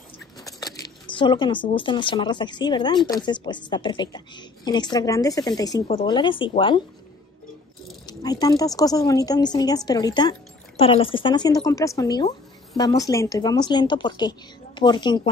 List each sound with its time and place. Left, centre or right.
0.4 s speech: centre
8.1 s speech: centre